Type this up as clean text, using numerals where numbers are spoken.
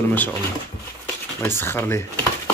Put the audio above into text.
ما شاء الله، الله يسخر ليه.